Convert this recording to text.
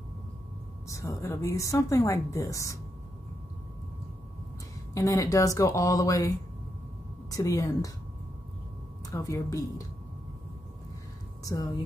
So it'll be something like this. And then it does go all the way to the end of your bead. So you